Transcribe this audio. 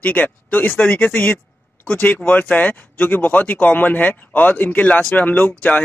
ठीक है, तो इस तरीके से ये कुछ एक वर्ड्स हैं जो कि बहुत ही कॉमन है और इनके लास्ट में हम लोग चाहे।